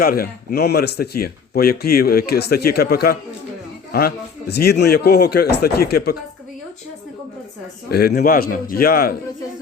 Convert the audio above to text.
Скарги, номер статті. По якій статті КПК? А? Згідно якого статті КПК? Будь ласка, ви є учасником процесу? Неважно. Я.